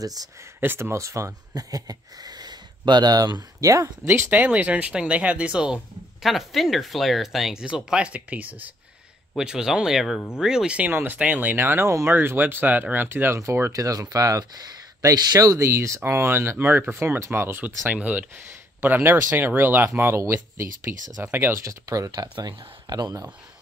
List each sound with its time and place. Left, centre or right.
0.6 s speech: right
1.5 s speech: right
3.6 s speech: right
4.3 s speech: right
6.2 s speech: centre
7.6 s speech: centre
9.4 s speech: centre
10.9 s speech: right
11.1 s speech: right
15.6 s speech: right
21.5 s speech: right